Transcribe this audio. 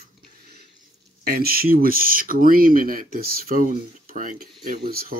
And she was screaming at this phone prank. It was